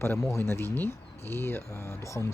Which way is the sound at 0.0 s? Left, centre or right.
Left.